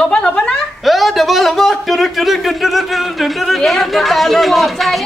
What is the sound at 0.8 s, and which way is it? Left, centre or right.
A man's voice, centre.